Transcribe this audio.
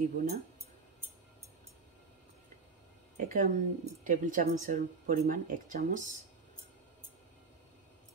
দিব না। 1 টেবিল চামচের পরিমাণ 1 চামচ।